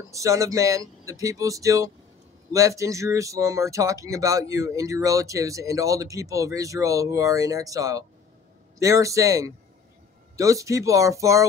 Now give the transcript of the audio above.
Son of man, the people still left in Jerusalem are talking about you and your relatives and all the people of Israel who are in exile. They are saying, those people are far